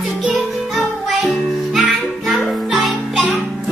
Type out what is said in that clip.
To get away and come right back.